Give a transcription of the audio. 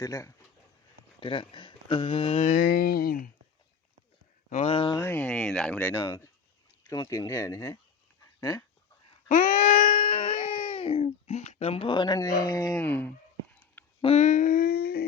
ตื่นแล้ว ตื่นแล้ว เอ้ย โอ้ย หลานผู้ใดเนาะ คือมาเก่งแท้นี่ฮะ ฮะ เอ้ย ลำพ่อนั่นเอง เอ้ย